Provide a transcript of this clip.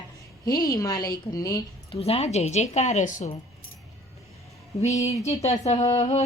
हे हिमालय कन्ये, तुझा जय जयकार असो. विर्जित सह.